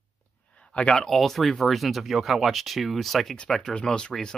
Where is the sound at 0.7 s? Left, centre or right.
Left.